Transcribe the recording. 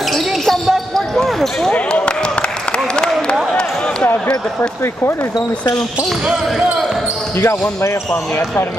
We didn't come back fourth quarter, fool. It's all good. The first three quarters, only 7 points. You got one layup on me. I try to